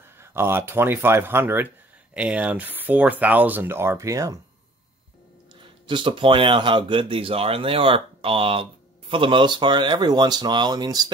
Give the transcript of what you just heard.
2500 and 4,000 RPM. Just to point out how good these are, and they are, for the most part, every once in a while, I mean,